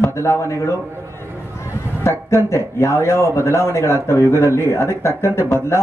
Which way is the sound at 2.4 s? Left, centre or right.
Left.